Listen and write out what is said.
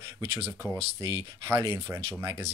which was, of course, the highly influential magazine.